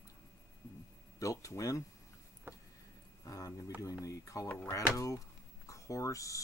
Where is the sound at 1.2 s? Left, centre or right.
Left.